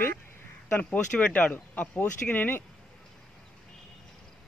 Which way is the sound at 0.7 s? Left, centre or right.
Left.